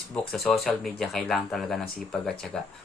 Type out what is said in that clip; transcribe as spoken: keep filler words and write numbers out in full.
Facebook, sa social media, kailangan talaga ng sipag at tiyaga.